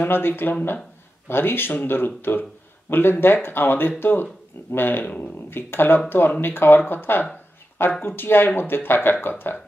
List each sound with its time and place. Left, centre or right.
0.0 s speech: left